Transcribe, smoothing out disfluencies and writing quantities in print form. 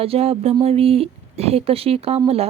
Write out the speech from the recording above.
राजा भ्रमवी हे कशी कामला.